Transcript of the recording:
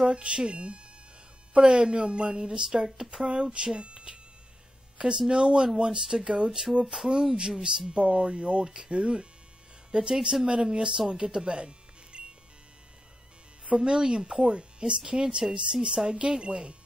Construction. But I have no money to start the project. 'Cause no one wants to go to a prune juice bar, you old coot. Now take some Metamucil and get to bed. Vermilion Port is Kanto's seaside gateway.